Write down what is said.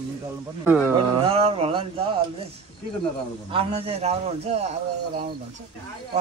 निकाल्नु पर्ने। नराम्रो होला नि त अलवेज। के को नराम्रो? आफ्नो चाहिँ राम्रो हुन्छ, अर्को राम्रो भन्छ।